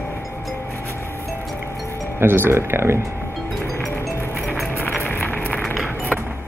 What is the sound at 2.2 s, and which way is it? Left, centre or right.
Speech, right.